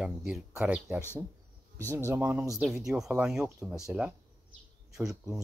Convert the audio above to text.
Bir karaktersin. Bizim zamanımızda video falan yoktu mesela. Çocukluğumuzda.